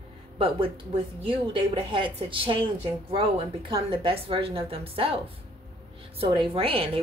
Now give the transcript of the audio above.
But with you, they would have had to change and grow and become the best version of themselves. So they ran. They